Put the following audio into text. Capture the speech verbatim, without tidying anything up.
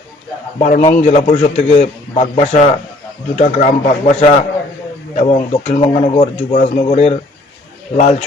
বারো নং জেলা পরিষদ থেকে বাগবাসা দুটা গ্রাম, বাগবাসা এবং দক্ষিণ গঙ্গানগর, যুবরাজনগরের লাল।